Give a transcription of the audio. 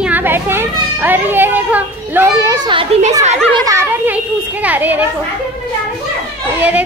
यहाँ बैठे हैं और ये देखो लोग ये शादी में जा रहे हैं और यहीं ठूस के जा रहे हैं। देखो ये देखो।